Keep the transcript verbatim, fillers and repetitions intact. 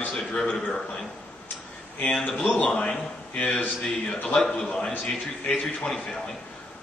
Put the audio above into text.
A derivative airplane. And the blue line is the, uh, the light blue line is the A three, A three twenty family.